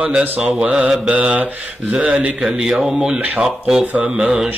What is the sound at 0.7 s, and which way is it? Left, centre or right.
Speech, right.